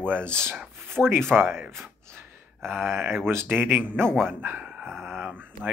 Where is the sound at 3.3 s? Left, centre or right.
Right.